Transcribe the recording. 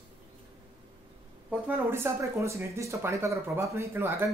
ବର୍ତ୍ତମାନ ଓଡ଼ିଶା ଉପରେ କୌଣସି ନିର୍ଦ୍ଦିଷ୍ଟ ପାଣିପାଗର ପ୍ରଭାବ ନାହିଁ, ତେଣୁ ଆଗାମୀ।